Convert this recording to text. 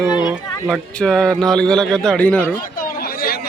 1,04,000కైతే అడిగినారు.